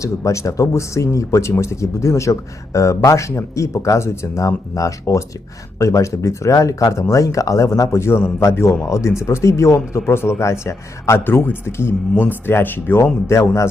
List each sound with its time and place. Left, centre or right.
0.0 s speech: left
11.2 s speech: left
13.2 s speech: left